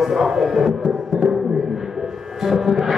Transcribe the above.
Sera.